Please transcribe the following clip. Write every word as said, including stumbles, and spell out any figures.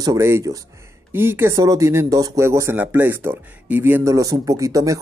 Sobre ellos y que solo tienen dos juegos en la Play Store, y viéndolos un poquito mejor.